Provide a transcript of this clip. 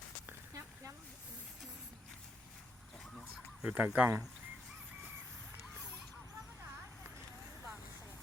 ดูตากล้อง